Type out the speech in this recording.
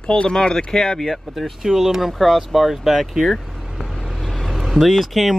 Pulled them out of the cab yet, but there's two aluminum crossbars back here. These came